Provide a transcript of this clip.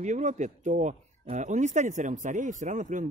В Европе, то он не станет царем царей, все равно Наполеон.